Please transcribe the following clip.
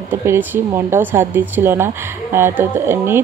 পেরেছি, মনটাও সাথ দিচ্ছিল না। তো এমনি।